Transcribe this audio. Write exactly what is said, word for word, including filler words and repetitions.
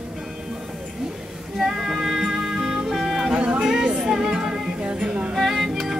Love at first sight, I knew.